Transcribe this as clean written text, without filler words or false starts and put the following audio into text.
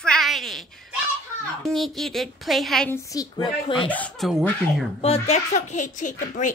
Friday. I need you to play hide and seek real quick. I'm still working here. Well, that's okay. Take a break.